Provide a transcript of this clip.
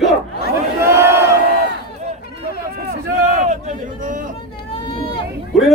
우리는.